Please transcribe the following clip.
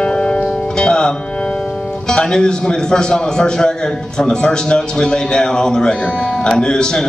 I knew this was going to be the first song on the first record from the first notes we laid down on the record. I knew as soon